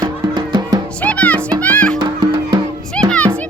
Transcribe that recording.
Shiva Shiva Shiva.